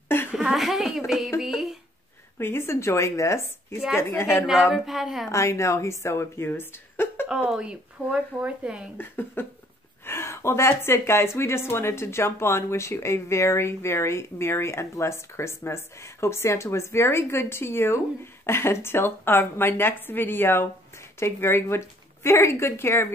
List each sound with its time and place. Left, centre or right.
0.3 s a woman's voice: centre
2.3 s speech: left
4.5 s a woman's voice: centre
5.3 s speech: left
7.2 s speech: centre
8.9 s speech: left